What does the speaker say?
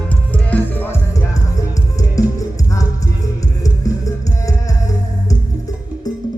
แต่สิขอสัญญาฮักจริงแท้ ฮักจริงแท้